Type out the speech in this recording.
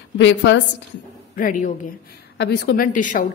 Breakfast ready हो गया। अब इसको मैं डिश आउट।